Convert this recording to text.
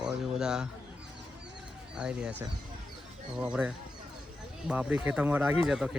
હજુ બધા આવી રહ્યા છે. હવે આપણે બાબરી ખેતરમાં રાખી છે તો.